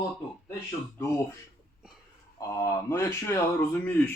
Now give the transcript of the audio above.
Молоток, те, що довше. Ну, якщо я розумію,